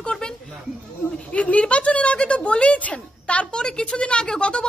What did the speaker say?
করবেন? নির্বাচনের আগে তো বলেইছেন, তারপরে কিছুদিন আগে গত